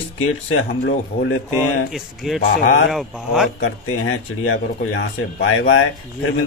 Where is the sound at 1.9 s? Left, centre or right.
Centre.